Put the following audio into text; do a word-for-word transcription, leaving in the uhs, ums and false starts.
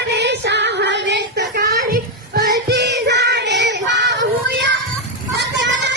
रेषा हवेत काढी, पळती झाडे पाहूया.